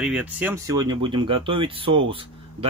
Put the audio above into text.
Привет всем! Сегодня будем готовить соус.